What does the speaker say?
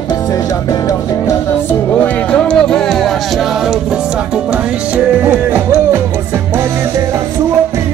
Seja melhor ficar na sua. Então, meu velho, vou achar outro saco pra encher. Você pode ter a sua opinião.